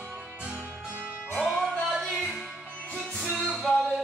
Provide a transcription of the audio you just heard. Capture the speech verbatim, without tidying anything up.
同じ靴まで。